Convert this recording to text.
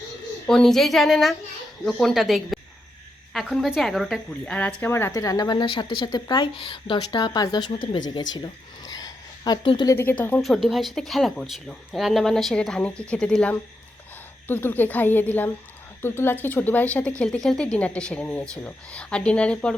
ও নিজেই জানে না ও কোনটা দেখবে। এখন বাজে 11টা 20, আর আজকে আমার রাতে রান্নাবান্নার সাথে সাথে প্রায় 10টা 5-10 মতন বেজে গেছিলো। আর তুলতুলের দিকে তখন সর্দি ভাইয়ের সাথে খেলা করছিল। রান্নাবান্না সেরে ধানিকে খেতে দিলাম, তুলতুলকে খাইয়ে দিলাম। তুলতুল আজকে সর্দি ভাইয়ের সাথে খেলতে খেলতে ডিনারটা সেরে নিয়েছিল। আর ডিনারের পর।